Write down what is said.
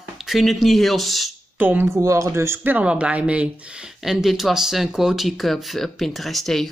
Ik vind het niet heel stom geworden, dus ik ben er wel blij mee. En dit was een quote die ik op Pinterest tegen.